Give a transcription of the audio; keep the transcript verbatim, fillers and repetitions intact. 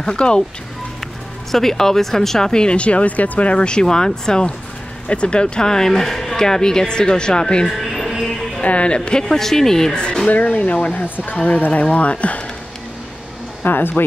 Her goat. Sophie always comes shopping and she always gets whatever she wants. So it's about time Gabby gets to go shopping and pick what she needs. Literally no one has the color that I want. That is way